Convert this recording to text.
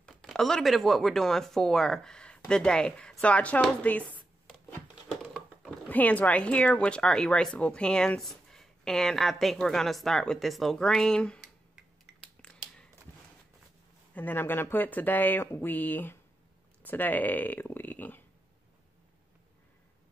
A little bit of what we're doing for the day. So I chose these pens right here, which are erasable pens. And I think we're going to start with this little green. And then I'm going to put today we.